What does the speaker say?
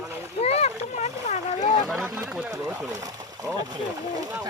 একটা মাছ মারালো। চলে যাবে। ও চলে যাবে।